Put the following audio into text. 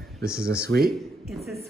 This is a suite? It's a